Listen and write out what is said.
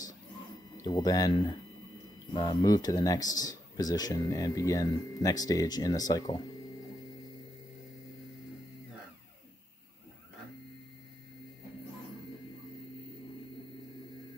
It will then move to the next position and begin next stage in the cycle.